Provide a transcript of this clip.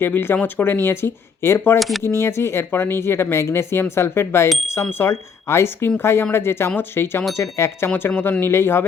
Table চামচ করে নিয়েছি। এরপরে কী কী নিয়েছি? এরপরে নিয়েছি এটা ম্যাগনেসিয়াম সালফেট বা Epsom salt. Ice cream খাই আমরা যে চামচ, সেই চামচের 1 চামচের মতন নিলেই হবে।